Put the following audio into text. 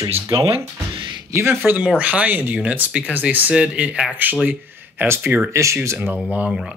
Going, even for the more high-end units, because they said it actually has fewer issues in the long run.